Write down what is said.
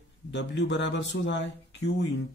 W બરાબર શું થાય? ક્યુ.